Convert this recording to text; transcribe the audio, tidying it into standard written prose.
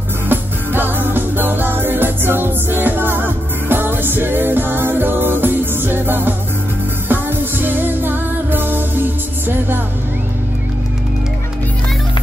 Tam dolary lecą z nieba, ale się narobić trzeba. Ale się narobić trzeba.